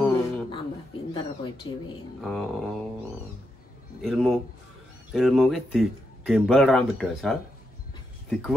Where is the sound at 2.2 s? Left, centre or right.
Centre.